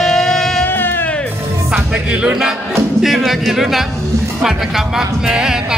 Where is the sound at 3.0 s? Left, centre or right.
Centre.